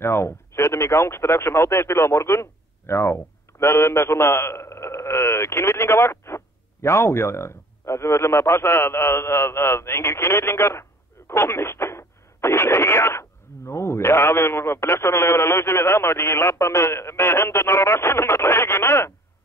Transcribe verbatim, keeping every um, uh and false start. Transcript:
Já. Setjum í gang strax um hádegisbilið á morgun. Já. Verðum með svona uh, kynvillingavakt. Já, já, já, já. Þar sem við ætlum að passa að, að, að, að engir kynvillingar komist til Eyja. Nú, já. Já, við erum nú svona blessunarlega verið lausir við það, maður vill ekki labba með, með hendurnar á rassinum alla helgina.